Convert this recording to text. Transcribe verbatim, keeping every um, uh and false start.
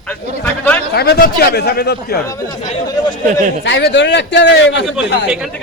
সাইবে ধরতে হবে, সাইবে ধরতে হবে। সাইবে ধরে রাখতে হবে। এখান থেকে।